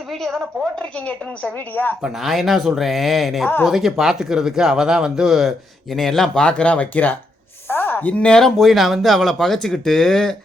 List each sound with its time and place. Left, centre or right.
0.1 s speech: centre
0.8 s a woman's voice: centre
2.0 s speech: centre